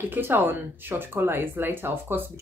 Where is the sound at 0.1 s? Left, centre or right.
Right.